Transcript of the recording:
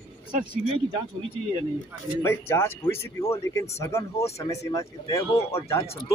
Sir, CBI की जांच होनी चाहिए या नहीं? भाई, जांच कोई सी भी हो, लेकिन सघन हो, समय सीमा तय हो और जांच संतोष।